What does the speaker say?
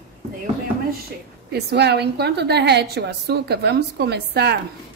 Daí eu venho mexer. Pessoal, enquanto derrete o açúcar, vamos começar.